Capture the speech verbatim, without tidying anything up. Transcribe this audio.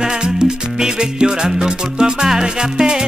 Vives llorando por tu amarga pena.